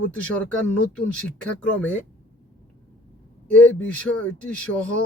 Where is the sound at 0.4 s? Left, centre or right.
Centre.